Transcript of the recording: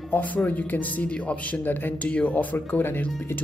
Offer, you can see the option that enter your offer code and it